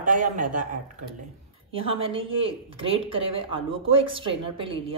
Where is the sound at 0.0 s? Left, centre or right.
Right.